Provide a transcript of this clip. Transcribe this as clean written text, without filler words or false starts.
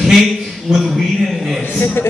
Cake with weed in it.